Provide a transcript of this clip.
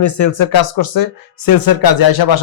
উনি সেলসের কাজ করছে, সেলসের কাজে আইসা বাসা।